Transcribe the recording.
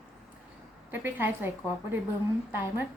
แต่ไปขายไส้กรอกบ่ได้เบิ่งมันตายหมด